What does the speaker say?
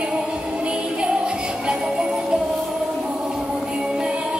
Un niño blanco como el lomo de una.